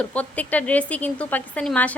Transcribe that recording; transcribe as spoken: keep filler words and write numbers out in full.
প্রত্যেকটা ড্রেসই কিন্তু পাকিস্তানি মাশাল।